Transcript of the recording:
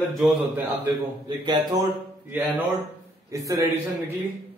Jones होते हैं। अब देखो ये कैथोड, ये एनोड, इससे रेडिएशन निकली।